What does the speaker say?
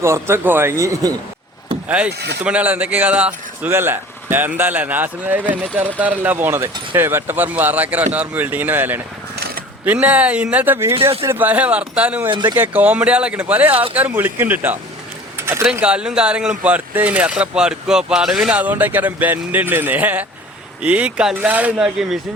കുറച്ചൊക്കെ കുഴങ്ങി. ഏയ് മുത്തുമണികളെ, എന്തൊക്കെയാ കഥ? സുഖല്ലേ? എന്താല്ലേ, national highway NH 66 പോണത്. വെട്ടപ്പറമ്പ് മാറാക്കര വെട്ടപ്പറമ്പ് ബിൽഡിങ്ങിന്റെ മേലെയാണ്. പിന്നെ ഇന്നലത്തെ വീഡിയോസിൽ പല വർത്താനും എന്തൊക്കെ കോമഡികളൊക്കെ ഉണ്ട്. പല ആൾക്കാരും വിളിക്കുന്നുണ്ട് കേട്ടോ. അത്രയും കല്ലും കാര്യങ്ങളും പടുത്തതിന് അത്ര പടുക്കോ പടവിന് അതുകൊണ്ടൊക്കെ ബെൻഡ് ഉണ്ടെന്ന്. ഈ കല്ലാള് നോക്കി മിഷൻ.